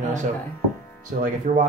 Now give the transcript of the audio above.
So like if you're watching.